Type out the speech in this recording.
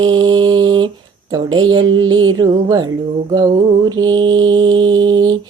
ತೊಡೆಯಲ್ಲಿರುವಳು Gauri.